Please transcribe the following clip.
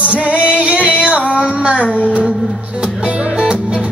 Say you're mine.